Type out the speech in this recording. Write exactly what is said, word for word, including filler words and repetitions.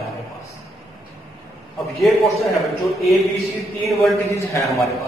हमारे पास। अब ये क्वेश्चन है बच्चों, A B C तीन वर्टिसेस है हमारे पास।